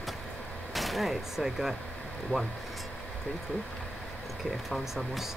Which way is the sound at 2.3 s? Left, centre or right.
Left.